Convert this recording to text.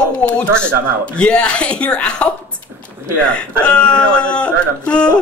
Oh, started, I'm out. Yeah, you're out? Yeah. I didn't even know I just started.